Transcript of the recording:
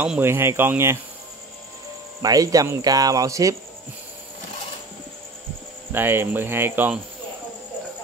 12 con nha, 700k bao ship. Đây 12 con.